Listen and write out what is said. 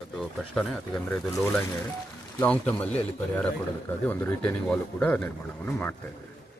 ಅದು ಕಷ್ಟನೇ, ಅದಕ್ಕೆ ಇದು low lying area. Long ಟರ್ಮಲ್ಲಿ ಅಲ್ಲಿ ಪರಿಹಾರ ಕೊಡೋದಕ್ಕಾಗಿ ಒಂದು ರಿಟೈನಿಂಗ್ ವಾಲು ಕೂಡ ನಿರ್ಮಾಣವನ್ನು ಮಾಡ್ತಾ ಇದ್ದಾರೆ.